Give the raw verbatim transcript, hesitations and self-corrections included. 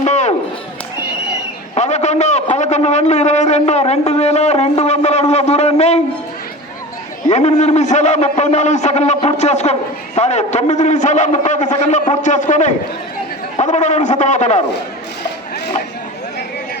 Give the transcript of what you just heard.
పదకొండు పదకొండు రెండు ఇరవై రెండు రెండు వేల రెండు వందల అడుగుల దూరాన్ని ఎనిమిది నిమిషాల ముప్పై నాలుగు సెకండ్ల పూర్తి చేసుకొని, సారీ, తొమ్మిది నిమిషాల ముప్పై ఒక సెకండ్ల పూర్తి చేసుకొని పదమూడు రౌండ్ సిద్ధమవుతున్నారు.